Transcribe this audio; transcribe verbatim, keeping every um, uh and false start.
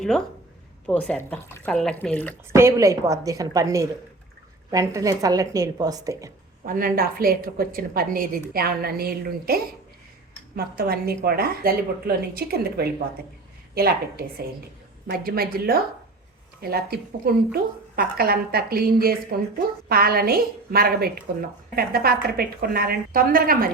లో పోసేద్దాం చల్లటి నీళ్ళు. స్టేబుల్ అయిపోద్ది ఇక పన్నీరు వెంటనే చల్లటి నీళ్ళు పోస్తే. One and half లీటర్కి వచ్చిన పన్నీర్ ఇది. ఏమన్నా నీళ్ళుంటే మొత్తం అన్నీ కూడా జల్లిబుట్టలో నుంచి కిందకి వెళ్ళిపోతాయి. ఇలా పెట్టేసేయండి. మధ్య మధ్యలో ఇలా తిప్పుకుంటూ పక్కలంతా క్లీన్ చేసుకుంటూ పాలని మరగబెట్టుకుందాం. పెద్ద పాత్ర పెట్టుకున్నారంటే తొందరగా మరి.